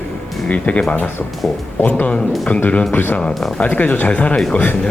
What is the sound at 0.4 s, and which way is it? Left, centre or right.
Speech, left.